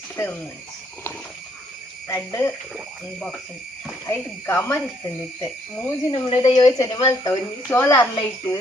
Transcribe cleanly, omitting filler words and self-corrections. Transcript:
ರಡ್ಡ್ ಅನ್ಬಾಕ್ಸಿಂಗ್ ಐಟ್ ಗಮನ ಇತ್ತಂದಿತ್ತೆ. ಮೂಜಿ ನಮೂನೆದ ಯೋಚನೆ ಮಲ್ತ. ಒಂಜಿ ಸೋಲಾರ್ ಲೈಟ್.